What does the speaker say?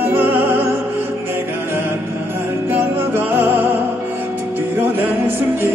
내가 아파할까봐 등 뒤로 날 숨기.